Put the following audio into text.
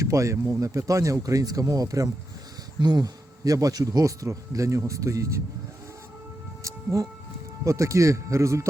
Чіпає мовне питання, українська мова прям, ну, я бачу, гостро для нього стоїть. Ну, от такі результати.